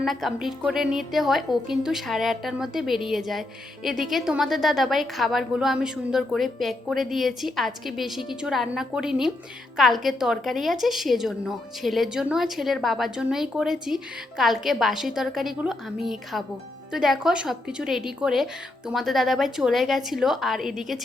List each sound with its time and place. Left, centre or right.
0.0 s a woman's voice: centre